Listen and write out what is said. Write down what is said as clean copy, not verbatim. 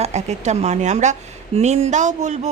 এক একটা মানে। আমরা নিন্দাও বলবো।